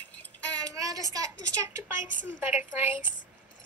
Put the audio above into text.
Royal just got distracted by some butterflies.